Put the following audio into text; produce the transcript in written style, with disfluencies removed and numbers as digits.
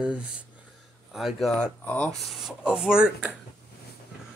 I got off of work.